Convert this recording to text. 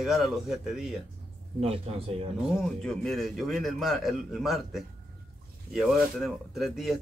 Llegar a los 7 días. No alcanza a llegar. No, yo, mire, yo vine el martes y ahora tenemos 3 días.